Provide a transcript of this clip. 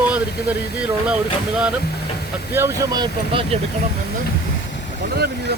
പോകാതിരിക്കുന്ന രീതിയിലുള്ള ഒരു സംവിധാനം അത്യാവശ്യമായിട്ടുണ്ടാക്കിയെടുക്കണം എന്ന് വളരെ വിനീതം.